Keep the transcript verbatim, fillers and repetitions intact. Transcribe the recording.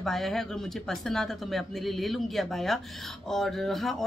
Abaya है, अगर मुझे पसंद आता तो मैं अपने लिए ले लूँगी अबाया। और हाँ।